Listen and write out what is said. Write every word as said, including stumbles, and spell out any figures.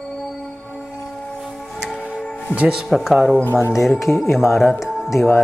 जिस प्रकार वो मंदिर की इमारत दीवार।